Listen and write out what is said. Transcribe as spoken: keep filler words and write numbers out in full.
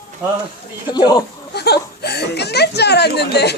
아, 끝날 줄 알았는데.